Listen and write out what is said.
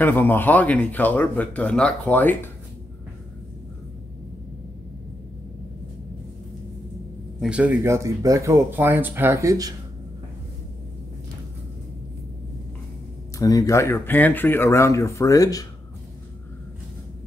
Kind of a mahogany color, but not quite. Like I said, you've got the Beko appliance package. And you've got your pantry around your fridge.